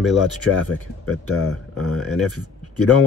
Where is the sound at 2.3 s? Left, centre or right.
Left.